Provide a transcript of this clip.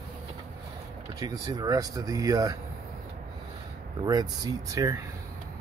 But you can see the rest of the red seats here.